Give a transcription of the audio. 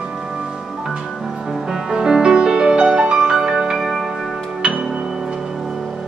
(no speech)